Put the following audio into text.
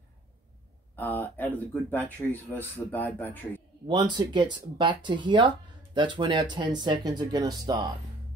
Out of the good batteries versus the bad batteries. Once it gets back to here, that's when our 10 seconds are going to start.